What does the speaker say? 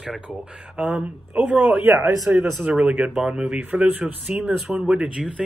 Kind of cool. Overall, yeah, I say this is a really good Bond movie. For those who have seen this one, what did you think?